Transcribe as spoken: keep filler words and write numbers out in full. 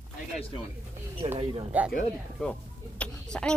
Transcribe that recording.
How you guys doing? Good, how you doing? Good. Cool. So anyway.